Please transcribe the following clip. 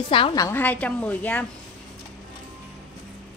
6 nặng 210 g.